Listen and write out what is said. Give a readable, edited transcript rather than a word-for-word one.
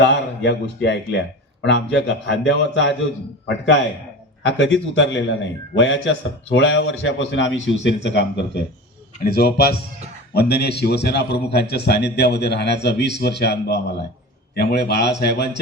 या गोष्टी ऐकल्या, पण आमच्या खांद्यावरचा हा जो फटका आहे हा कधीच उतरलेला नाही. वयाच्या 16व्या वर्षापासून आम्ही शिवसेनेचं काम करतोय आणि जवळपास वंदनीय शिवसेना प्रमुखांच्या सानिध्यामध्ये राहण्याचा 20 वर्ष अनुभव आम्हाला आहे. त्यामुळे बाळासाहेबांच्या.